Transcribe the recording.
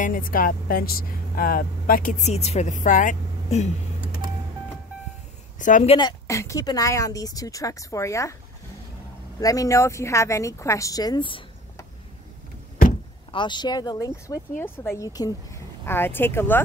And it's got bench bucket seats for the front. So I'm gonna keep an eye on these two trucks for you. Let me know if you have any questions. I'll share the links with you so that you can take a look.